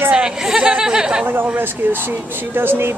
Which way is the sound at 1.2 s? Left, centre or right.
Right.